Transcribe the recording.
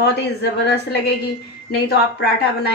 बहुत ही ज़बरदस्त लगेगी। नहीं तो आप पराठा बनाएं।